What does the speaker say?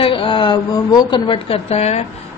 वो कन्वर्ट करता है।